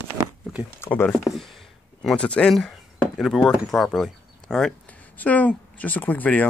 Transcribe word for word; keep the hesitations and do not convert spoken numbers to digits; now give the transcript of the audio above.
Okay, all better. Once it's in, it'll be working properly. Alright, so just a quick video.